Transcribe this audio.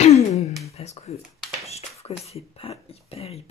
Parce que je trouve que c'est pas hyper hyper.